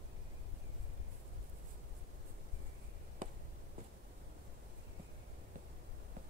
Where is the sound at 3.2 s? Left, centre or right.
Right.